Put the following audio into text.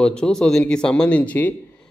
so దీనికి సంబంధించి